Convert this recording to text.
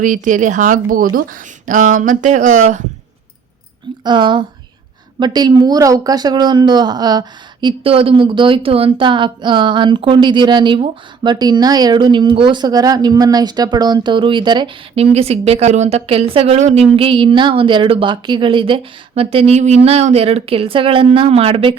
ರೀತಿಯಲ್ಲಿ ಆಗ್ಬೋದು. ಮತ್ತು ಬಟ್ ಇಲ್ಲಿ ಮೂರು ಅವಕಾಶಗಳು ಒಂದು ಇತ್ತು, ಅದು ಮುಗ್ದೋಯ್ತು ಅಂತ ಅಂದ್ಕೊಂಡಿದ್ದೀರಾ ನೀವು. ಬಟ್ ಇನ್ನೂ ಎರಡು ನಿಮಗೋಸ್ಕರ ನಿಮ್ಮನ್ನು ಇಷ್ಟಪಡುವಂಥವ್ರು ಇದ್ದಾರೆ. ನಿಮಗೆ ಸಿಗಬೇಕಾಗಿರುವಂಥ ಕೆಲಸಗಳು ನಿಮಗೆ ಇನ್ನೂ ಒಂದೆರಡು ಬಾಕಿಗಳಿದೆ. ಮತ್ತು ನೀವು ಇನ್ನೂ ಒಂದೆರಡು ಕೆಲಸಗಳನ್ನು ಮಾಡಬೇಕು.